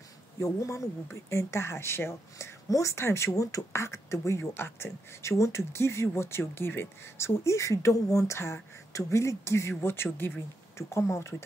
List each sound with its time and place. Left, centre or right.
0.4 s speech: left
9.8 s speech: left
10.8 s speech: left